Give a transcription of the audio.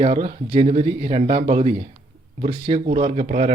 ജനുവരി രണ്ടാം പകുതി വൃശ്ചികക്കൂറുകാർക്ക് എപ്രകാരം.